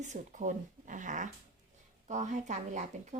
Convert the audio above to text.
สุดคนนะคะ ก็ให้การเวลาเป็นเครื่อง